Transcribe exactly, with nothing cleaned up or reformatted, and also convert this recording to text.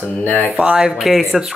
Next five K subscribers.